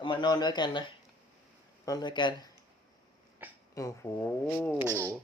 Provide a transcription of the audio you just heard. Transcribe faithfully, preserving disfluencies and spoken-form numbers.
มานอนด้วยกันนะ นอนด้วยกัน โอ้โห